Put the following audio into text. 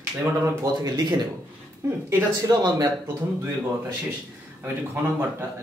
এই মানটা আমরা গ থেকে লিখে নেব। এটা ছিল আমার ম্যাথ প্রথম দুইয়ের গটা শেষ। আমি একটু ঘ নাম্বারটা।